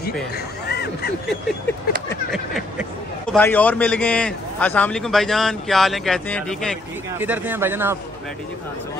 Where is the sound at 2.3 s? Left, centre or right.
Centre.